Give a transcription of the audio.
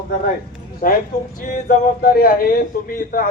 राहील. साहेब, तुमची जबाबदारी आहे, तुम्ही इथं.